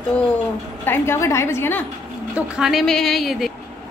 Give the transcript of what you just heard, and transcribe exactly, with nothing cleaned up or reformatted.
तो टाइम क्या होगा, ढाई बज गया ना। तो खाने में है ये देख।